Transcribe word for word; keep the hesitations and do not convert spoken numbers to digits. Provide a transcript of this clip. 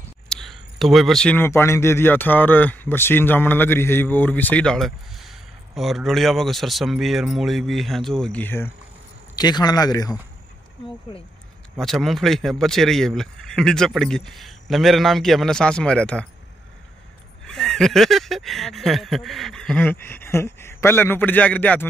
तो वही बरसीन में पानी दे दिया था और बरसीन जामन लग रही है और भी सही डाल है। और डोलिया बाग सरसम भी और मूली भी है जो होगी है। क्या खाने लग रहे हो? मूंगफली। अच्छा मूंगफली है, बचे रही है बोले नीचे पड़ गई ना। मेरा नाम क्या, मैंने सांस मारा था। पहले नु पड़ जाकर हाथ में।